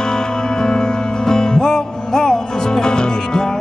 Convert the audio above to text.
Oh Lord, it's bringing me down.